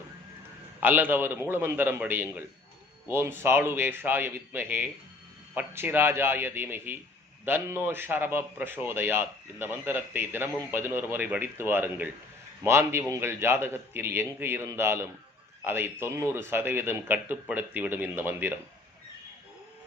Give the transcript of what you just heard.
அல்லது அவர் மூலமந்திரம் படியுங்கள். ஓம் சாளுவேஷாய வித்மஹே பட்சிராஜாய தீமஹி தன்னோ ஷரப பிரசோதயாத். இந்த மந்திரத்தை தினமும் 11 முறை படித்து வாருங்கள். மாந்தி உங்கள் ஜாதகத்தில் எங்கு இருந்தாலும் அதை 90% கட்டுப்படுத்திவிடும் இந்த மந்திரம்.